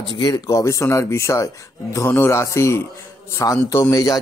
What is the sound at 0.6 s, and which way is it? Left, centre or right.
A man's voice, left.